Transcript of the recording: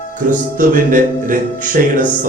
ക്രിസ്തുവിന്റെ രക്ഷയുടെ.